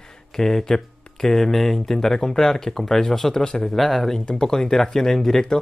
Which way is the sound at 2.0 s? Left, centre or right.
Centre.